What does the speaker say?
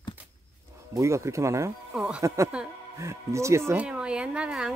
모기가 그렇게 많아요? 어. 미치겠어? 뭐 옛날엔 안.